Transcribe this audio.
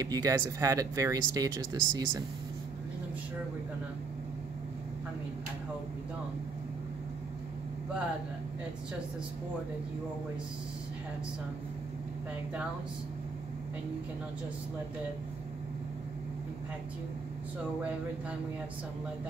You guys have had at various stages this season. I mean, I'm sure we're gonna, I mean, I hope we don't. But it's just a sport that you always have some back downs, and you cannot just let that impact you. So every time we have some letdown,